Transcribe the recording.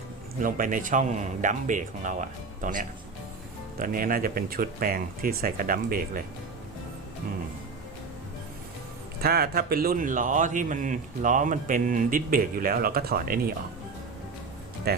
ลงไปในช่องดัมเบรกของเราอะตรงเนี้ย ตัวนี้น่าจะเป็นชุดแปลงที่ใส่กับดัมเบรกเลย ถ้าเป็นรุ่นล้อที่มันล้อมันเป็นดิสเบรกอยู่แล้ว เราก็ถอดไอ้นี่ออก แต่